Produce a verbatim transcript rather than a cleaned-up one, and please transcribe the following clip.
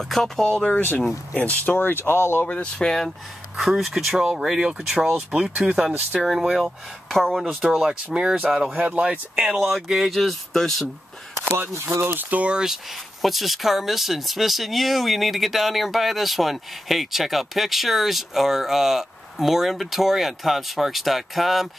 Cup holders and, and storage all over this van. Cruise control, radio controls, Bluetooth on the steering wheel, power windows, door locks, mirrors, auto headlights, analog gauges. There's some buttons for those doors. What's this car missing? It's missing you. You need to get down here and buy this one. Hey, check out pictures or uh, more inventory on tom sparks dot com.